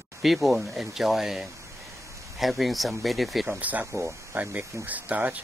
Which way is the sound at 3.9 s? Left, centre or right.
Right.